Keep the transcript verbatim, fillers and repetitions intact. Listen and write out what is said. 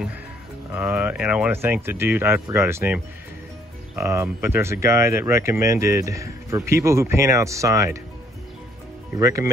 Uh, and I want to thank the dude, I forgot his name. Um, but there's a guy that recommended for people who paint outside. He recommended.